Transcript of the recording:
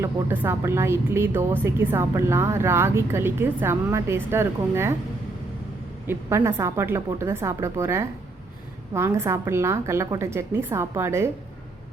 போட்டு சாப்பிட்லாம். இட்லி தோசைக்கு சாப்பிட்லாம். ராகி களிக்கு செம்ம டேஸ்ட்டாக இருக்குங்க. இப்போ நான் சாப்பாட்டில் போட்டு தான் சாப்பிட போகிறேன். வாங்க சாப்பிட்லாம். கடலக்கொட்டை சட்னி சாப்பாடு.